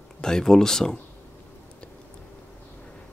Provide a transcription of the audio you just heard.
Da evolução.